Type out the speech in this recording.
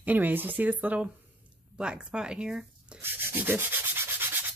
Anyways, you see this little black spot here? You just